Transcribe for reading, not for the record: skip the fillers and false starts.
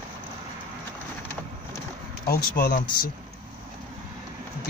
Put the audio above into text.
AUX bağlantısı.